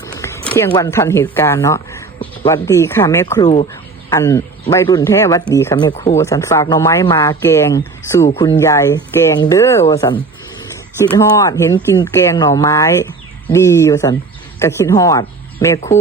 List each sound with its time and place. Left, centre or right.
0.0 s speech: centre
6.1 s speech: centre